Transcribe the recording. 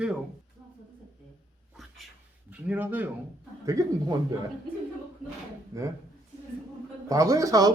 그렇죠. 무슨 일 하세요? 되게 궁금한데. 네? 과거의 사업.